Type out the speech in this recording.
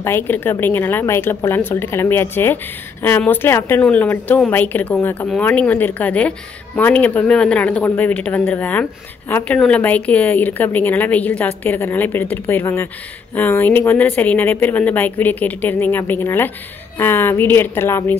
Bike இருக்குது அப்படிங்கிறனால பைக்கில் போகலான்னு சொல்லிட்டு கிளம்பியாச்சு. மோஸ்ட்லி ஆஃப்டர்நூனில் மட்டும் பைக் இருக்குங்க, மார்னிங் வந்து இருக்காது. மார்னிங் எப்போவுமே வந்து நடந்து கொண்டு போய் விட்டுட்டு வந்துடுவேன். ஆஃப்டர்நூனில் பைக்கு இருக்குது அப்படிங்கிறனால வெயில் ஜாஸ்தியாக இருக்கிறனால இப்போ எடுத்துகிட்டு போயிடுவாங்க. இன்றைக்கி வந்து சரி நிறைய பேர் வந்து பைக் வீடியோ கேட்டுகிட்டே இருந்தீங்க அப்படிங்கிறனால வீடியோ எடுத்துடலாம் அப்படின்னு.